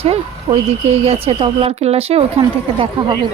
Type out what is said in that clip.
ওই দিকেই গেছে তবলার ক্লাসে, ওইখান থেকে দেখা হবে।